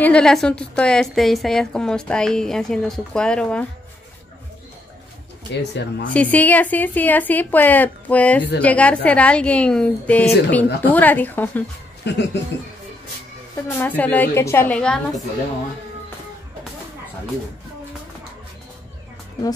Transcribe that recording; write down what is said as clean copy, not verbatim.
Viendo el asunto estoy Isaías como está ahí haciendo su cuadro, va. Ese hermano. Si sigue así, sigue así, puedes llegar a ser alguien de pintura, dijo. Pues nomás solo hay que echarle ganas. Problema, va. Salido. No.